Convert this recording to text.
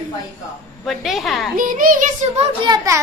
Birthday है। नहीं, नहीं, ये सुबह किया था।